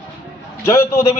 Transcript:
জয়তু দেবী।